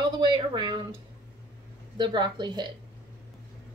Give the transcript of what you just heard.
All the way around the broccoli head.